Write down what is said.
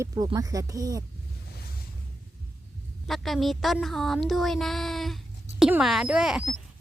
ปลูกมะเขือเทศ แล้วก็มีต้นหอมด้วยนะ มีหมาด้วย